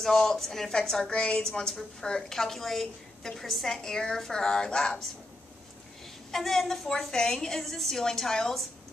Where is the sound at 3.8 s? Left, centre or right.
Centre.